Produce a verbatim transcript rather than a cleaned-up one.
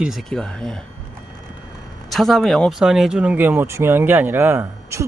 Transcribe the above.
이 새끼가. 예. 차 사면 영업사원이 해주는 게 뭐 중요한 게 아니라 추.